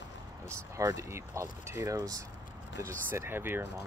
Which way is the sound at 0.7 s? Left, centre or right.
Right.